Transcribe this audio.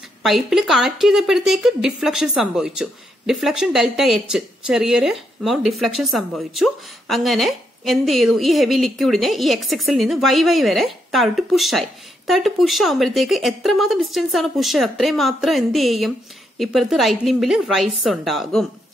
പൈപ്പിൽ connect ചെയ്തപ്പോഴത്തേക്ക് deflection സംഭവിച്ചു. Deflection delta H, ചെറിയൊരു എമൗണ്ട് ഡിഫ്ലക്ഷൻ സംഭവിച്ചു. അങ്ങനെ എന്ത് ചെയ്തു? ഈ ഹെവി ലിക്വിഡിനെ ഈ എക്സ് എക്സിൽ നിന്ന് വൈ വൈ വരെ താഴോട്ട് പുഷായി. താഴോട്ട് പുഷ് ആകുമ്പോഴത്തേക്ക് എത്രമാത്രം ഡിസ്റ്റൻസ് ആണ് പുഷ്, അത്രയും മാത്രം എന്ത് ചെയ്യും? ഇപ്പുറത്ത് റൈറ്റ് ലിംബിൽ റൈസ് ഉണ്ടാകും.